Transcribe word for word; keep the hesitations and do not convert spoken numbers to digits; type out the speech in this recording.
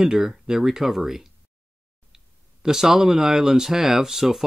Hinder their recovery. The Solomon Islands have, so